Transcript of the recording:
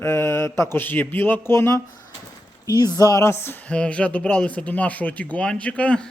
Також є біла Кона. І зараз вже добралися до нашого тігуанчика.